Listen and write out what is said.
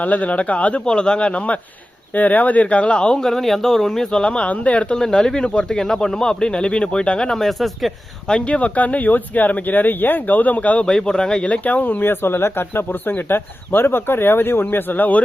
நல்லது நடக்கும். அது போல தாங்க நம்ம ரேவதி இருக்காங்களா, அவங்க இருந்து எந்த ஒரு உண்மையும் சொல்லாம அந்த இடத்துல இருந்து நழுவின்னு போறதுக்கு என்ன பண்ணுமோ அப்படி நழுவின்னு போயிட்டாங்க. நம்ம எஸ்எஸ்கே அங்கேயே உக்காந்து யோசிக்க ஆரம்பிக்கிறாரு. ஏன் கௌதமுக்காக பயப்படுறாங்க? இலக்கியாவும் உண்மையா சொல்லல கட்டின புருஷங்கிட்ட, மறுபக்கம் ரேவதியும் உண்மையா சொல்லல. ஒரு